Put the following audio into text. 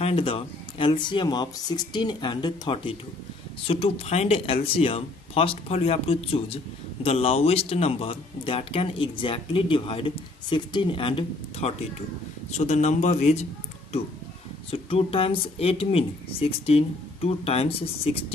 Find the LCM of 16 and 32. So to find LCM, first of all we have to choose the lowest number that can exactly divide 16 and 32. So the number is 2. So 2 times 8 mean 16, 2 times 16.